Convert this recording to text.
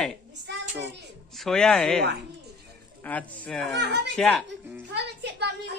सोया है। अच्छा, क्या?